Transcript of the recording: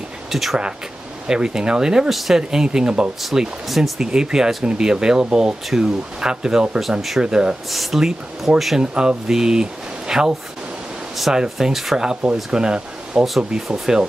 To track everything. Now, they never said anything about sleep. Since the API is going to be available to app developers, I'm sure the sleep portion of the health side of things for Apple is going to also be fulfilled.